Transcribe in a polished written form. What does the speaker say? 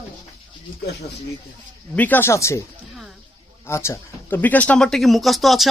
বিকাশ আছে। আচ্ছা, তো বিকাশ নাম্বারটা কি মুখস্থ আছে?